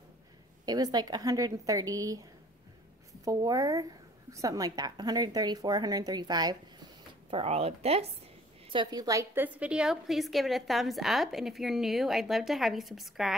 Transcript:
It was like 134, something like that, 134, 135 for all of this. So if you liked this video, please give it a thumbs up. And if you're new, I'd love to have you subscribe.